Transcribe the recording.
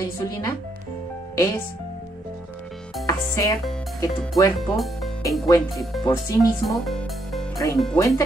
Insulina es hacer que tu cuerpo encuentre por sí mismo, reencuentre.